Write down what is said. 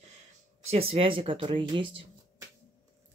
Все связи, которые есть.